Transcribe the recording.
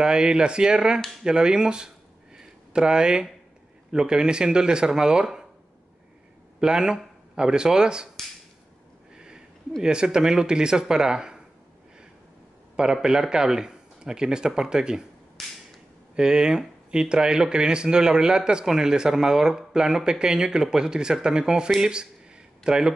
Trae la sierra, ya la vimos. Trae lo que viene siendo el desarmador plano, abre sodas. Y ese también lo utilizas para pelar cable, aquí en esta parte de aquí. Y trae lo que viene siendo el abrelatas con el desarmador plano pequeño y que lo puedes utilizar también como Phillips. Trae lo